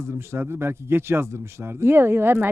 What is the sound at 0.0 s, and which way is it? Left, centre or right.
Speech, right.